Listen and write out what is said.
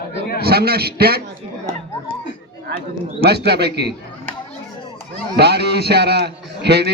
सामना स्टॅट मस्तपैकी भारी इशारा खेळणे.